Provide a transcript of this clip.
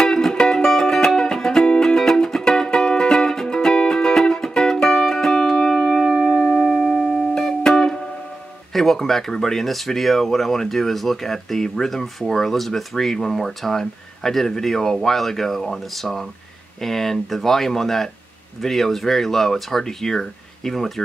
Hey, welcome back everybody. In this video, what I want to do is look at the rhythm for Elizabeth Reed one more time. I did a video a while ago on this song, and the volume on that video is very low. It's hard to hear, even with your